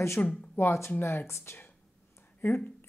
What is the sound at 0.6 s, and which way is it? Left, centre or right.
Speech, left.